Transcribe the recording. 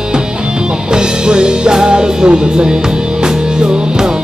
My best friend got another man. Somehow.